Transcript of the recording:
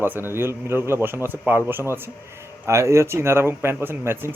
আছে, রিয়েল মিররগুলো বসানো আছে, পার্ল বসানো আছে। আর এই হচ্ছে ইনার এবং প্যান্ট পাচ্ছেন ম্যাচিং।